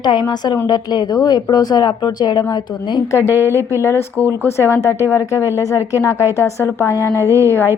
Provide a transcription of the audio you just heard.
Time అసలు ఉండట్లేదు, ఎప్పుడోసారి upload చేయడం అవుతుంది. ఇంకా డైలీ పిల్లలు స్కూల్కు 7:30 వరకే వెళ్ళేసరికి నాకైతే అసలు పని అనేది.